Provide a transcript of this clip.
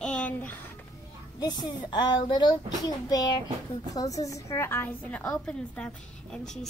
And this is a little cute bear who closes her eyes and opens them, and she